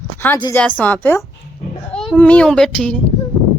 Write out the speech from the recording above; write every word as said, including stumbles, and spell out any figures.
હાજે જાશું આપે. મમ્મી હું બેઠી.